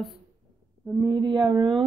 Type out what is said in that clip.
The media room.